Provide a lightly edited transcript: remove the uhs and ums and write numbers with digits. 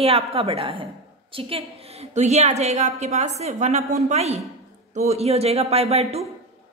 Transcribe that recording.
ये आपका बड़ा है, ठीक है। तो ये आ जाएगा आपके पास 1 अपॉन पाई, तो ये हो जाएगा pi by 2।